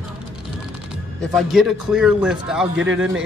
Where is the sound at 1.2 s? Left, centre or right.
Centre.